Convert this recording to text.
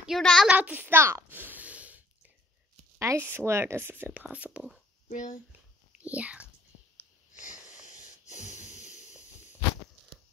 You're not allowed to stop. I swear this is impossible. Really? Yeah.